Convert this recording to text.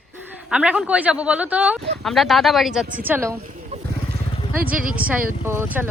আমরা এখন কই যাব বলো তো? আমরা দাদা বাড়ি যাচ্ছি, চলো। ওই যে রিক্সায় উঠবো, চলো।